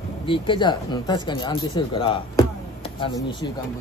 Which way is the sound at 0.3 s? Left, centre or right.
Centre.